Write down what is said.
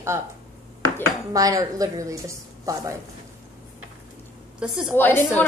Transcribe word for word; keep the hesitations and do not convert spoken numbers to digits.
Up. Yeah. Mine are literally just bye-bye. This is also Well, I didn't want